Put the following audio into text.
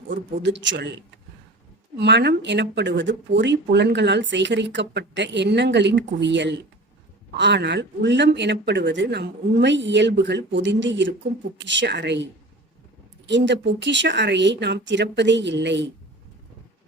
ஒரு பொதுச் சொல். மனம் எனப்படுவது பொறி புலன்களால் சேகரிக்கப்பட்ட எண்ணங்களின் குவியல். ஆனால் உள்ளம் எனப்படுவது நம் உண்மை இயல்புகள் பொதிந்து இருக்கும் பொக்கிஷ அறை. இந்த பொக்கிஷ அறையை நாம் திறப்பதே இல்லை.